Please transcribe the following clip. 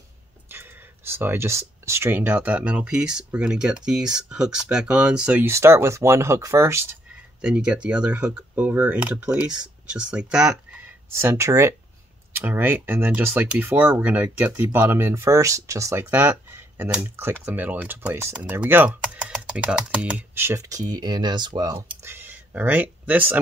So I just straightened out that metal piece. We're going to get these hooks back on. So you start with one hook first, then you get the other hook over into place, just like that. Center it. All right, and then just like before, we're going to get the bottom in first, just like that, and then click the middle into place. And there we go. We got the shift key in as well. All right, this I'm